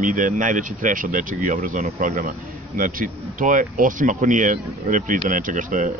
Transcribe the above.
Ide najveći trash od dečjeg i obrazovnog programa. Znači, to je, osim ako nije repriza nečega što je.